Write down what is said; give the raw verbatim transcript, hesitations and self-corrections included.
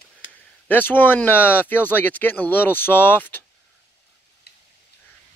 This one uh, feels like it's getting a little soft.